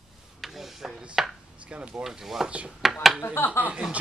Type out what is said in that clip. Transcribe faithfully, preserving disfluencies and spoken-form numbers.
I gotta say, it is, it's kind of boring to watch. In, in, in.